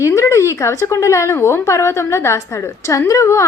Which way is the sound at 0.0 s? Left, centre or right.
Left.